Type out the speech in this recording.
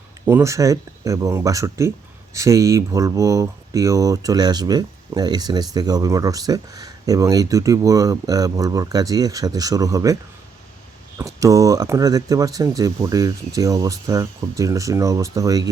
59 এবং 62, সেই ভলভোটিও চলে আসবে SNS থেকে অভি মোটরসে এবং এই দুটি ভলভোর কাজই একসাথে শুরু হবে। তো আপনারা দেখতে পাচ্ছেন যে বডির যে অবস্থা, খুব জীর্ণশীর্ণ অবস্থা হয়ে।